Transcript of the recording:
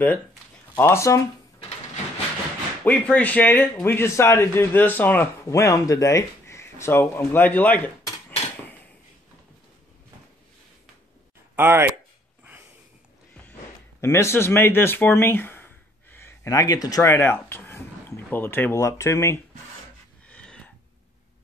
Bit. Awesome. We appreciate it. We decided to do this on a whim today, so I'm glad you like it. All right. The missus made this for me, and I get to try it out. Let me pull the table up to me.